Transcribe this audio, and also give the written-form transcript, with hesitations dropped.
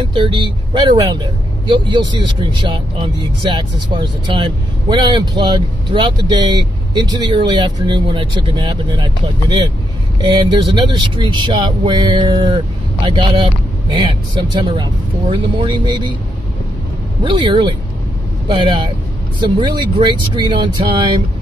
10:30, right around there. You'll see the screenshot on the exacts as far as the time. When I unplugged throughout the day into the early afternoon when I took a nap, and then I plugged it in. And there's another screenshot where I got up, man, sometime around 4 in the morning, maybe. Really early. But some really great screen on time.